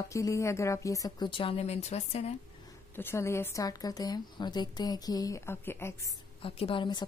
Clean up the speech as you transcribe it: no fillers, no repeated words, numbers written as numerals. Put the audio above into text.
आपके लिए अगर आप ये सब कुछ जानने में इंटरेस्टेड हैं तो चलिए स्टार्ट करते हैं और देखते हैं कि आपके एक्स आपके बारे में सब।